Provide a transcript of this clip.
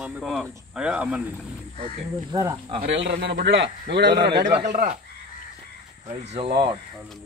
అయ్యా అమ్మంది. ఓకే. మరి వెళ్ళరా నాన్న బుడ్డడా, నువ్వు కూడా వెళ్ళరా, డాడీ పక్కన వెళ్ళరా. Praise the Lord.